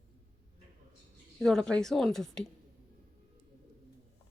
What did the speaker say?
இதோட ப்ரைஸும் 150.